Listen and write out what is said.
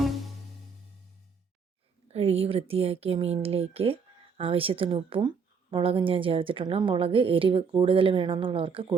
കഴുകി വൃത്തിയാക്കിയ മീനിലേക്ക് ആവശ്യത്തിന് ഉപ്പും മുളകും ഞാൻ ചേർത്തിട്ടുണ്ട്. മുളക് എരിവ് കൂടുതൽ വേണമെന്നുള്ളവർക്ക്.